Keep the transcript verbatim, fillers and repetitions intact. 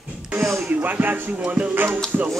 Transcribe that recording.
Tell you, I got you on the low, so.